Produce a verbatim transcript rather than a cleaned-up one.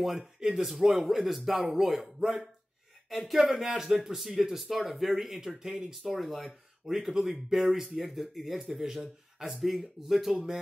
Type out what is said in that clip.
In this royal, in this battle royal, right? And Kevin Nash then proceeded to start a very entertaining storyline where he completely buries the X, the X Division as being little man.